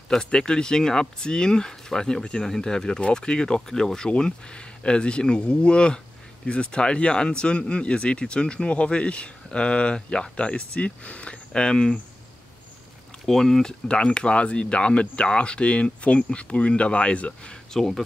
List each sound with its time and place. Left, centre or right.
0.2 s speech: centre
13.2 s speech: centre
17.7 s speech: centre